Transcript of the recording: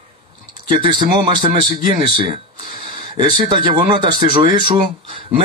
Και τις θυμόμαστε με συγκίνηση. Εσύ τα γεγονότα στη ζωή σου.